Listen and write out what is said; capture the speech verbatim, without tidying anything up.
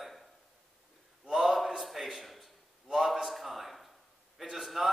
Love is patient. Love is kind. It does not